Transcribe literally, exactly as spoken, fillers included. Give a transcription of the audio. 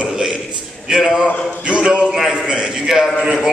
The ladies. You know, do those nice things. You guys are going.